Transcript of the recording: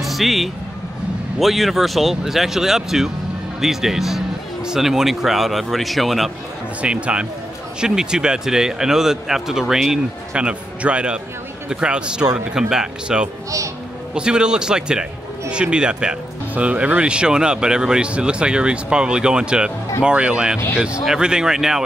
See what Universal is actually up to these days. Sunday morning crowd, everybody showing up at the same time. Shouldn't be too bad today. I know that after the rain kind of dried up, the crowds started to come back. So we'll see what it looks like today. It shouldn't be that bad. So everybody's showing up, but it looks like everybody's probably going to Mario Land because everything right now